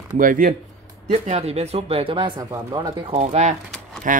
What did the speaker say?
10 viên. Tiếp theo thì bên shop về cho bác sản phẩm đó là cái khò ga. Hàng.